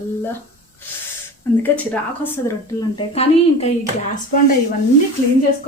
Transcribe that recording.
అందుకే చిరాకు వస్తుంది రొట్టెలు అంటే. కానీ ఇంకా ఈ గ్యాస్ బండ ఇవన్నీ క్లీన్ చేసుకో.